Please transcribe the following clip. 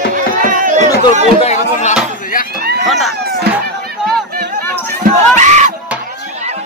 তোর বউটা এরকম লাগতেছে।